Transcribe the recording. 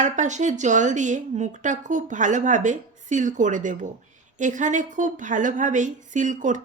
চারপাশে জল দিয়ে মুখটা খুব ভালোভাবে সিল করে দেব। এখানে খুব ভালোভাবেই সিল করতে।